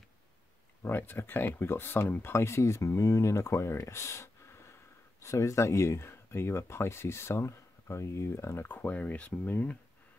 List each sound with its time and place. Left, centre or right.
0.8 s speech: left